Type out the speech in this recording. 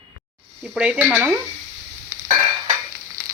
ఇప్పుడైతే మనం.